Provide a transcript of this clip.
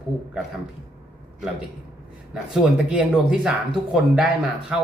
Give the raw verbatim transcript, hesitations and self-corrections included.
ผู้กระทำผิด เราจะเห็นนะส่วนตะเกียงดวงที่สามทุกคนได้มาเท่า